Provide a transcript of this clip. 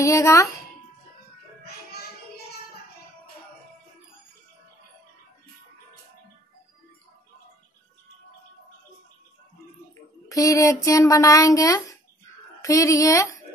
फिर एक चेन बनाएंगे, फिर ये।